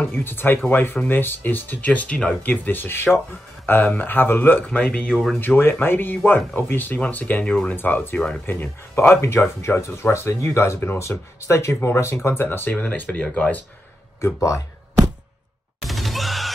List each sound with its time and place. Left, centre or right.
0.1 s speech: left
4.7 s speech: left
5.1 s speech: centre
5.4 s speech: left; by 7.7 s centre
7.7 s speech: left
15.8 s music: centre